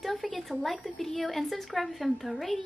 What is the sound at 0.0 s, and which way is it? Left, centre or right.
A woman's voice, centre.